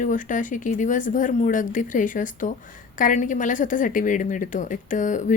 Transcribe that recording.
गोष्ट अशी की दिवसभर मूड अगदी फ्रेश असतो, कारण की मला स्वतःसाठी वेळ मिळतो. एक तर.